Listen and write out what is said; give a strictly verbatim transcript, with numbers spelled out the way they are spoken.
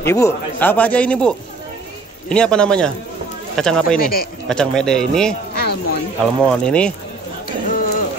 Ibu, apa aja ini, Bu? Ini apa namanya? Kacang apa ini? Mede. Kacang mede ini. Almond. Almond ini. Uh,